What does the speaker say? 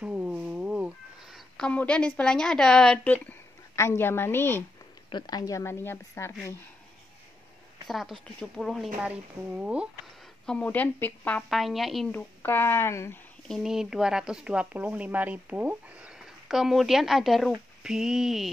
Kemudian di sebelahnya ada dut anjamani. Dut anjamaninya besar nih, 175.000. Kemudian big papanya indukan, ini 225.000. Kemudian ada ruby.